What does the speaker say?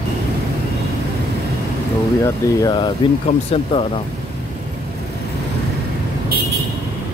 So we are at the Vincom Center now.